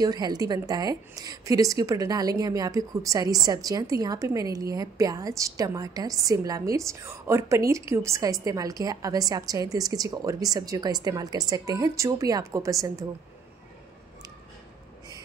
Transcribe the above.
और हेल्दी बनता है। फिर उसके ऊपर डालेंगे हम यहाँ पे खूब सारी सब्जियाँ। तो यहाँ पे मैंने लिया है प्याज, टमाटर, शिमला मिर्च और पनीर क्यूब्स का इस्तेमाल किया है। अब वैसे आप चाहें तो इसकी जगह और भी सब्जियों का इस्तेमाल कर सकते हैं, जो भी आपको पसंद हो।